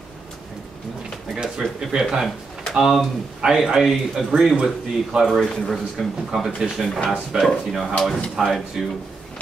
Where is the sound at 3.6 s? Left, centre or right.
Centre.